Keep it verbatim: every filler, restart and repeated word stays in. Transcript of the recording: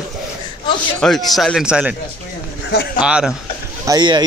Okay. Silent silent, आ रहा हूँ, आइए आइए।